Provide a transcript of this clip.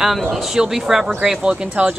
She'll be forever grateful. You can tell.